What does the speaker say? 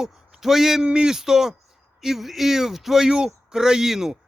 в твоє місто і в твою країну.